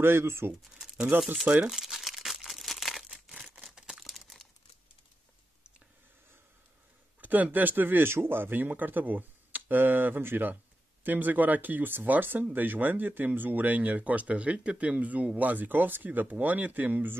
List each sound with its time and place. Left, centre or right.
0.0 s speech: right
1.4 s speech: centre
1.7 s crumpling: centre
3.1 s a sound: centre
3.6 s crumpling: centre
7.2 s speech: right